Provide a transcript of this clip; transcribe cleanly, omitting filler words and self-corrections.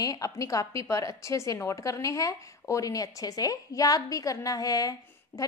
अपनी कॉपी पर अच्छे से नोट करने हैं और इन्हें अच्छे से याद भी करना है।